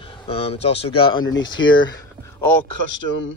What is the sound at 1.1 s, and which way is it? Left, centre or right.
Speech, left.